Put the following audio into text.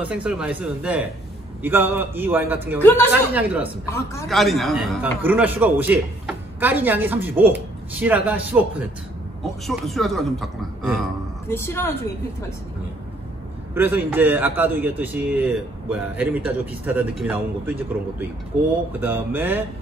생선을 많이 쓰는데 이 와인 같은 경우는 그르나슈! 까리냥이 들어갔습니다. 아, 까리냥. 네, 그러니까 그르나슈가 50, 까리냥이 35, 시라가 15%. 시라즈가 좀 작구나. 네. 아. 근데 시라는 좀 임팩트가 있으니까. 네. 그래서 이제 아까도 얘기했듯이 뭐야 에르미타주 비슷하다는 느낌이 나온 것도 이제 그런 것도 있고, 그 다음에.